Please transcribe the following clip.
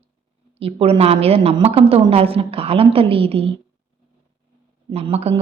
ఇప్పుడు నా మీద నమ్మకంతో ఉండాల్సిన కాలం తల్లి ఇది. నమ్మకంగా.